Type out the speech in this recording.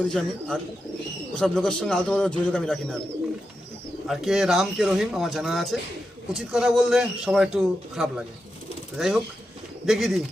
দিয়েছি আমি। আর ওসব লোকের সঙ্গে আলতু ফালতু যোগাযোগ আমি রাখি না। আর কে রাম কে রহিম আমার জানা আছে। উচিত কথা বললে সবার একটু খারাপ লাগে। তো যাই হোক, দেখিয়ে দিই।